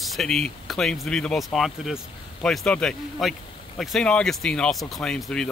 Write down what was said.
City claims to be the most hauntedest place, don't they? Mm-hmm. Like St. Augustine also claims to be the